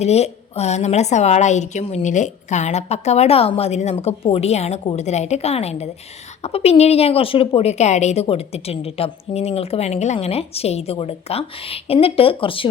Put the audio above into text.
അതിൽ നമ്മളെ സവാള ആയിരിക്കും മുന്നിൽ കാണുക. പക്കവട ആകുമ്പോൾ അതിൽ നമുക്ക് പൊടിയാണ് കൂടുതലായിട്ട് കാണേണ്ടത്. അപ്പോൾ പിന്നീട് ഞാൻ കുറച്ചുകൂടി പൊടിയൊക്കെ ആഡ് ചെയ്ത് കൊടുത്തിട്ടുണ്ട് കേട്ടോ. ഇനി നിങ്ങൾക്ക് വേണമെങ്കിൽ അങ്ങനെ ചെയ്ത് കൊടുക്കാം. എന്നിട്ട് കുറച്ച്